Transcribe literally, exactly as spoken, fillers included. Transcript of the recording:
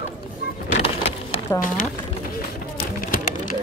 Так.